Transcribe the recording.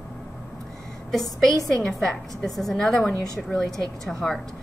The spacing effect, this is another one you should really take to heart.